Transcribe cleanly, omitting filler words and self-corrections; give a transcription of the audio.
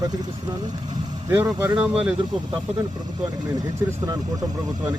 ప్రతిఘటిస్తున్నాను. తీవ్ర పరిణామాలు ఎదుర్కోక తప్పదని ప్రభుత్వానికి నేను హెచ్చరిస్తున్నాను, కూటమి ప్రభుత్వానికి.